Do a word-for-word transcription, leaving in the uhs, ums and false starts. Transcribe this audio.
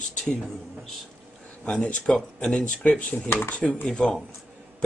Tea Rooms, and it's got an inscription here to Yvonne.